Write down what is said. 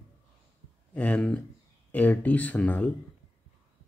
An additional.